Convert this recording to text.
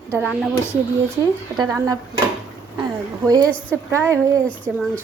এটা রান্না বসিয়ে দিয়েছি। এটা রান্না হয়ে এসছে, প্রায় হয়ে এসছে মাংস।